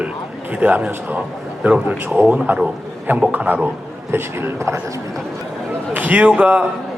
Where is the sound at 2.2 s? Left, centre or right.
Right.